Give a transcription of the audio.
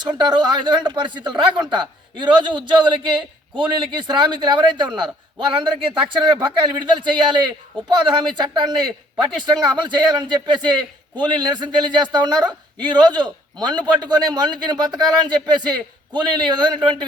చేసుకుంటారు. ఆ విధమైన పరిస్థితులు రాకుండా ఈరోజు ఉద్యోగులకి, కూలీలకి, శ్రామికులు ఎవరైతే ఉన్నారో వాళ్ళందరికీ తక్షణమే బకాయిలు విడుదల చేయాలి, ఉపాధి హామీ చట్టాన్ని పటిష్టంగా అమలు చేయాలని చెప్పేసి కూలీలు నిరసన తెలియజేస్తూ ఉన్నారు. ఈరోజు మన్ను పట్టుకొని మన్ను తిని బతకాలని చెప్పేసి కూలీలు ఈ విధమైనటువంటి.